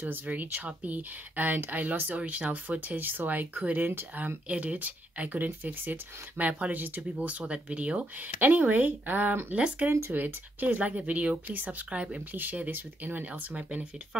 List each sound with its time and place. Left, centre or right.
0.1 s speech: right
8.4 s speech: right
9.5 s speech: right